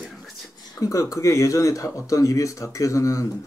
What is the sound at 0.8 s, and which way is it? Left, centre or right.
Speech, left.